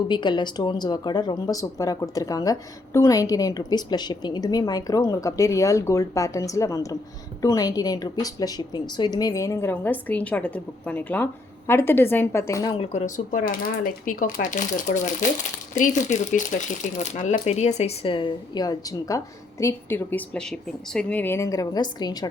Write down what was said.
Ruby colour stones ஒர்க்கோட ரொம்ப சூப்பராக கொடுத்துருக்காங்க. ₹299 plus shipping. இதுவுமே மைக்ரோ உங்களுக்கு அப்படியே ரியல் கோல்டு பேட்டர்ன்ஸில் வந்துடும். ₹299 plus shipping. So இதுவுமே வேணுங்கிறவங்க ஸ்க்ரீன்ஷாட் எடுத்து புக் பண்ணிக்கலாம். அடுத்த டிசைன் பார்த்தீங்கன்னா உங்களுக்கு ஒரு சூப்பரான like peacock patterns work கூட வருது. ₹350 plus shipping. ஒரு நல்ல பெரிய size jhumka, ₹350 plus shipping. So இதுவுமே வேணுங்கிறவங்க ஸ்க்ரீன்ஷாட்.